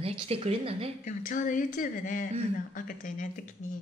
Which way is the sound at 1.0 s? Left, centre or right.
Left.